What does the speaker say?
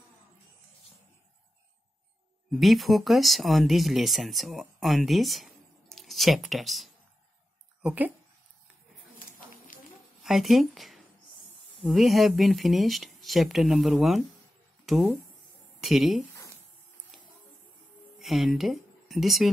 Be focused on these lessons, on these chapters. Okay, I think we have been finished chapter number 1, 2, 3, and this will.